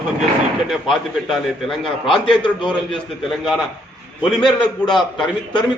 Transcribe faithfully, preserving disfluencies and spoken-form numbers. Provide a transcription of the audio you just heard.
చేసి ఇక్కడనే పాతి పెట్టాలి. తెలంగాణ ప్రాంతేతర దూరం చేస్తే తెలంగాణ పొలిమేరలకు కూడా తరిమి తరిమి.